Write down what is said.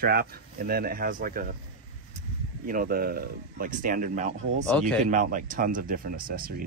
Strap, and then it has like a, you know, the like standard mount holes. So you can mount like tons of different accessories.